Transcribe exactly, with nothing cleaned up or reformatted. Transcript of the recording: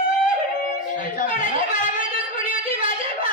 कोणाच्या बरोबर दुश्मनी होती माझ्या.